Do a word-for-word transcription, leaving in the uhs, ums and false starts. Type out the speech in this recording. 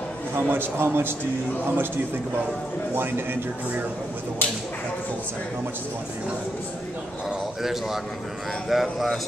How much, how much do you, how much do you think about wanting to end your career with a win at the Kohl Center? How much is going through your mind? Oh, there's a lot going through my mind. That last